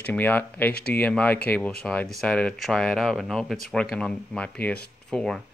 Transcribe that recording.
HDMI cable, so I decided to try it out, and hope it's working on my PS4.